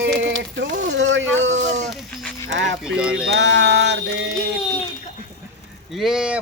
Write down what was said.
To you. Happy birthday. A.